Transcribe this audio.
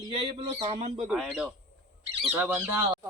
લઈ આવીએ પેલો સામાન બધો. હા, હેડો છોકરા બંધા.